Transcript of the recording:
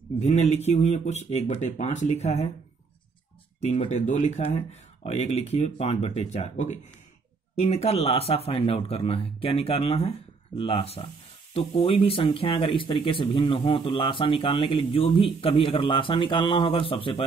भिन्न लिखी हुई है कुछ, 1/5 लिखा है, 3/2 लिखा है और एक लिखी है 5/4। ओके, इनका लासा फाइंड आउट करना है। क्या निकालना है? लासा। तो कोई भी संख्या अगर इस तरीके से भिन्न हो तो लासा निकालने के लिए जो भी कभी अगर लासा निकालना होगा तो सबसे पहले।